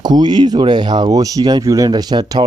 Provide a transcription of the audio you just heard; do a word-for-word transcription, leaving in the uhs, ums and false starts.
Q E ဆိုတဲ့ဟာကိုရှီကိုင်းဖြူလင်းတစ်ချက်ထောက်။